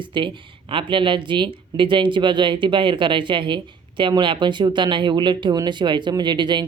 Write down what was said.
दिसते. आपल्याला जी डिझाईनची बाजू आहे ती बाहेर करायची आहे, त्यामुळे आपण शिवताना हे उलट ठेवून शिवायचं, म्हणजे डिझाईन.